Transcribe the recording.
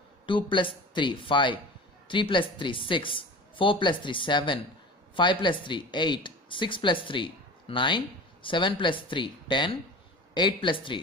2 plus 3 5, 3 plus 3 6, 4 plus 3 7, 5 plus 3 8, 6 plus 3 9, 7 plus 3 10, 8 plus 3.